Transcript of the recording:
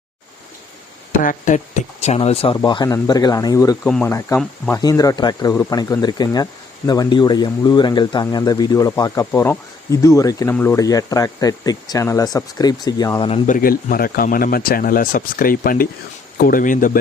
Tractor tech channel சார்பாக நண்பர்கள் அனைவருக்கும் வணக்கம். மஹிந்திரா டிராக்டர் விற்பனைக்கு வந்திருக்குங்க. இந்த வண்டியுடைய முழு விவரங்கள் தாங்க அந்த வீடியோவில் பார்க்க போகிறோம். இதுவரைக்கும் நம்மளுடைய டிராக்டர் டெக் சேனலை சப்ஸ்கிரைப் செய்யாத நண்பர்கள் மறக்காமல் நம்ம சேனலை சப்ஸ்கிரைப் பண்ணி கூடவே இந்த